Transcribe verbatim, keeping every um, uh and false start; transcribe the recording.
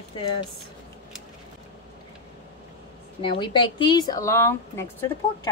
This. Now we bake these along next to the pork chops.